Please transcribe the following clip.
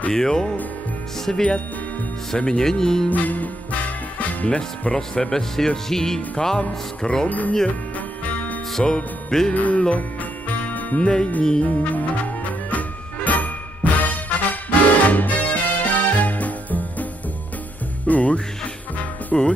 Jo, svět se mění, dnes pro sebe si říkám skromně, co bylo, není. Už.